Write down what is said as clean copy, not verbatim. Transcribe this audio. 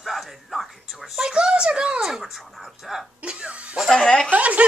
My clothes are gone! What the heck?